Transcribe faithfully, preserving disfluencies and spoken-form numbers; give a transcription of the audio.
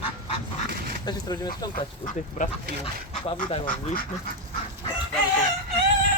Też jutro będziemy sprzątać u tych bratków i Pawła, tak jak mówiliśmy. Damy to.